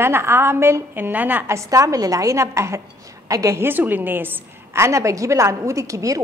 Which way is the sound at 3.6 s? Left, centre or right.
Right.